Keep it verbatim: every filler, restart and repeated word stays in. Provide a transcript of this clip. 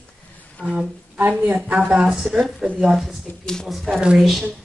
Um, I'm the ambassador for the Autistic People's Federation.